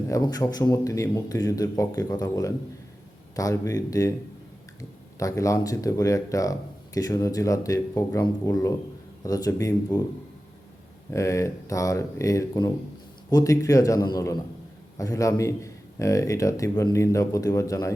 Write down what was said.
এবং সবসময় তিনি মুক্তিযুদ্ধের পক্ষে কথা বলেন। তার বিরুদ্ধে তাকে লাঞ্ছিত করে একটা কিশোরগঞ্জ জেলাতে প্রোগ্রাম করলো, অথচ ভীমপুর তার এর কোনো প্রতিক্রিয়া জানানো হলো না। আসলে আমি এটা তীব্র নিন্দা প্রতিবাদ জানাই।